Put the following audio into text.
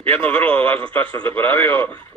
Jednu vrlo važnu stvar sam zaboravio.